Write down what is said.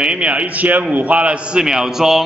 每秒1500，花了4秒钟。